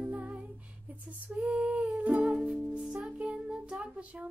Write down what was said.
It's a sweet life. I'm stuck in the dark, but you're.